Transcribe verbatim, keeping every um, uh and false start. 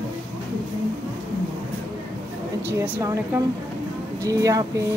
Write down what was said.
जी अस्सलाम वालेकुम जी, यहाँ पे।